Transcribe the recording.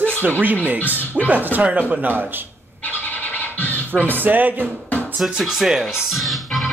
This is the remix. We about to turn up a notch. From sagging to success.